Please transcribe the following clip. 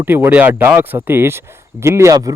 Odeya dog Satish ಗಿಲ್ಲಿಯ.